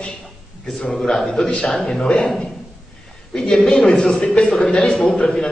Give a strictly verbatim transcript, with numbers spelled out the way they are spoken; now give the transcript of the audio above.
Che sono durati dodici anni e nove anni. Quindi è meno insostenibile questo capitalismo ultrafinanziario.